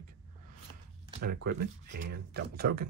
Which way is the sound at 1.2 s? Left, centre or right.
Right.